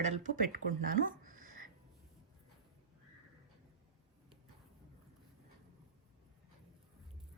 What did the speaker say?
వెడల్పు పెట్టుకుంటున్నాను.